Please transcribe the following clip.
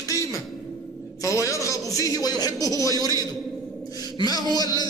قيمة، فهو يرغب فيه ويحبه ويريده. ما هو الذي